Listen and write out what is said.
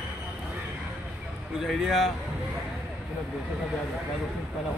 कुछ आइडिया?